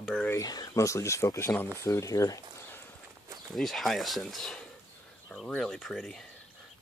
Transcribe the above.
Berry, mostly just focusing on the food here. These hyacinths are really pretty.